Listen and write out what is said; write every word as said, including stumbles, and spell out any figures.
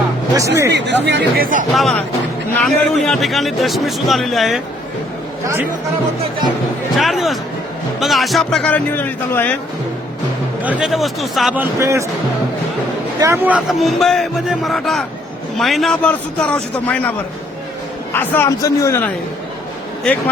दशमी बाबा, नांदेडहून या ठिकाणी दशमी सुद्धा आलेली आहे. चार दिवस. बघा, अशा प्रकारे नियोजन चालू आहे. गरजेच्या वस्तू, साबण, पेस्ट. त्यामुळे आता मुंबईमध्ये मराठा महिनाभर सुद्धा राहू शकतो, महिनाभर, असं आमचं नियोजन आहे. एक.